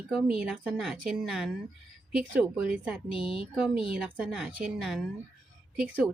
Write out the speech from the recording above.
ก็มีลักษณะเช่นนั้น ภิกษุบริษัทนี้ก็มีลักษณะเช่นนั้น ภิกษุ